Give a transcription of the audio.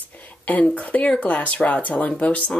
and clear glass rods along both